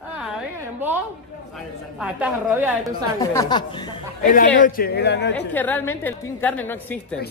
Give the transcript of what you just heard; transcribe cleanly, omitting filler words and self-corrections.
Ah, bien, ¿vos? Ah, estás rodeada de tu sangre. Es la noche, es la noche. Es que realmente el Team Carne no existe.